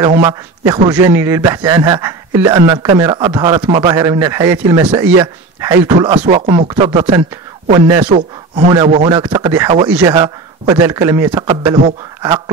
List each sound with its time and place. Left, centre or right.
0.2 s a man's voice: centre